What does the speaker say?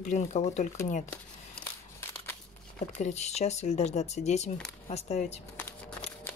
Блин, кого только нет. Открыть сейчас или дождаться детям оставить.